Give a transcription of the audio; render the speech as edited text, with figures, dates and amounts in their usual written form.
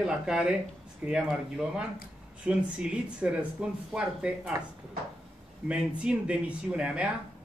La care, scria Marghiloman, sunt silit să răspund foarte aspru. Mențin demisiunea mea.